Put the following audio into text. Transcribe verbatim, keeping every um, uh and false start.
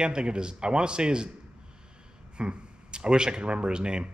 Can't think of his, I want to say his, hmm, I wish I could remember his name.